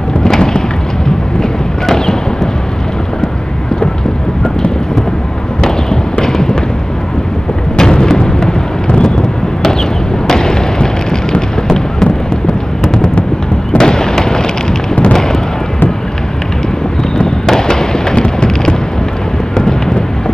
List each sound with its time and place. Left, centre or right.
0.2 s a sound: left
6.2 s fireworks: left
7.7 s artillery fire: left
10.2 s a sound: centre
13.7 s fireworks: left
17.5 s fireworks: left